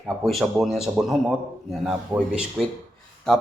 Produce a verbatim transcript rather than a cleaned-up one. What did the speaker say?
Napoy sabon niya, sabon humot, nya napoy biskwit.